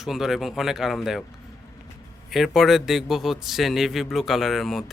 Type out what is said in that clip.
সুন্দর এবং অনেক আরামদায়ক। এরপরে দেখব হচ্ছে নেভি ব্লু কালারের মধ্যে।